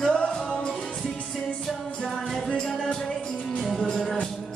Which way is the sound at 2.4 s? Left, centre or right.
Centre.